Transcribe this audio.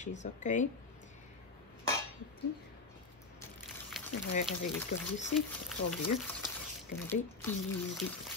Cheese, okay. There you go. You see, I told you it's gonna be easy.